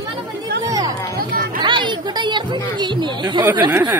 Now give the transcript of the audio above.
ಈ ಗುಡ್ಡ ಏರ್ತೀನಿ. ಹೌದನ?